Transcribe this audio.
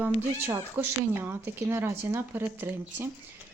Вам, дівчат, кошеня, такі наразі на перетримці.